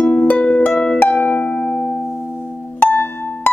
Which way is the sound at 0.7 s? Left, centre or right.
Centre.